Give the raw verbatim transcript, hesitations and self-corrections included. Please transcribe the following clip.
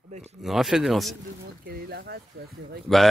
On aura fait des lancers. Demande quelle est la race, quoi. C'est vrai que Bah.